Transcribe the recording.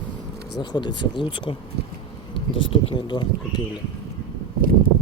Знаходиться в Луцьку, доступний до купівлі.